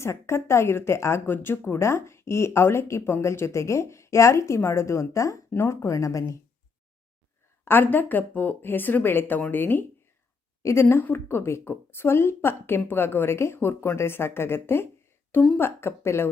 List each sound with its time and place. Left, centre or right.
0.0 s speech: left
5.5 s speech: left
5.8 s speech: left
7.6 s speech: left
10.6 s speech: left